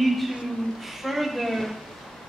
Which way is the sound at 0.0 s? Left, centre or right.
Centre.